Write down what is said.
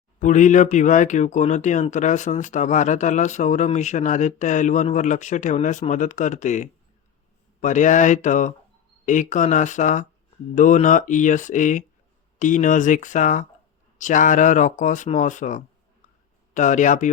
पुढील PYQ, कोणती अंतराळ संस्था भारताला सौर मिशन आदित्य L1वर लक्ष ठेवण्यास मदत करते? पर्याय आहेत: 1 नासा, 2 ESA, 3 जेक्सा, 4 रॉकॉसमॉस. तर या.